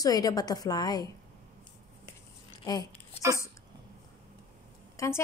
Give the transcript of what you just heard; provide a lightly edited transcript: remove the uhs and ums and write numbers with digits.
Sesuai dia butterfly. Eh, kan saya.